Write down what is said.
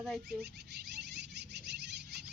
जायचं.